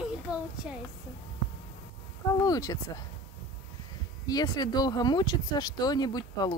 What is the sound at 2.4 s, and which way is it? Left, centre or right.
Speech, centre.